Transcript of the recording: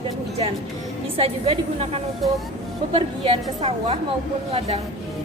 Dan hujan. Bisa juga digunakan untuk bepergian ke sawah maupun ladang.